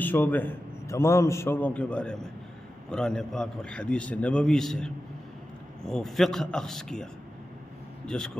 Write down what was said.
शोबे हैं, तमाम शोबों के बारे में कुरान पाक और हदीस नबवी से वो फ़िक़्ह अख़्ज़ किया, जिसको।